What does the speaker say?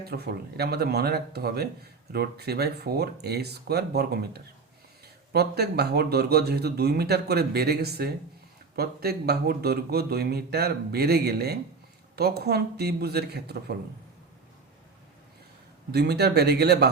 ক্ষেত্রফল, এটা আমাদের মনে রাখতে হবে, √3/4 a square বর্গমিটার। প্রত্যেক বাহুর দৈর্ঘ্য যেহেতু 2 মিটার করে বেড়ে গেছে, প্রত্যেক বাহুর দৈর্ঘ্য 2 মিটার বেড়ে গেলে তখন ত্রিভুজের ক্ষেত্রফল 2 মিটার বেড়ে গেলে।